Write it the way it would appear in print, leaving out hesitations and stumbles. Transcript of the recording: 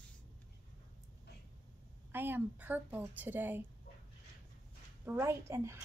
I am purple today, bright and